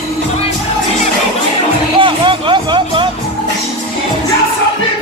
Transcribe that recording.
Up, up, up, up, up.